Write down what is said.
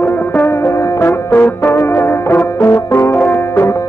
(no speech)